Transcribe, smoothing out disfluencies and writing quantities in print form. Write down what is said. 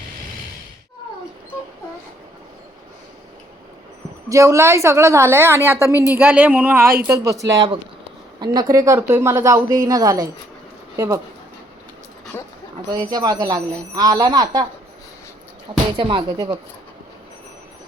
जेवलाय, सगळं झालंय आणि आता मी निघाले म्हणून हा इथंच बसलाय हा बघ आणि नखरे करतोय, मला जाऊ देईना झालाय. ते बघ, आता याच्या मागं लागलाय. हा आला ना आता, आता याच्या मागं ते बघ.